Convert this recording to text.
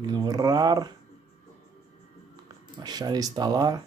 Ignorar. Baixar e instalar.